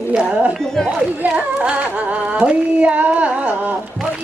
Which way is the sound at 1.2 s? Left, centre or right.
Centre.